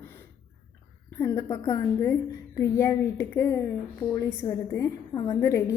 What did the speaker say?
அந்த பக்கம் வந்து ரியா வீட்டுக்கு போலீஸ் வருது. அவன் வந்து ரெடி.